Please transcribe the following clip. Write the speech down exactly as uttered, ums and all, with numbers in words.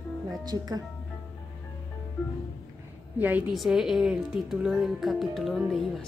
La chica. Y ahí dice el título del capítulo donde ibas.